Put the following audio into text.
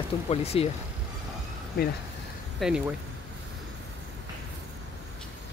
Está un policía. Mira, anyway.